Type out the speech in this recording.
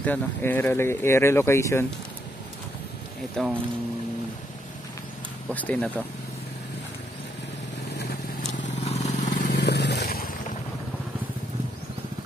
Ito, no, relocation itong poste na to.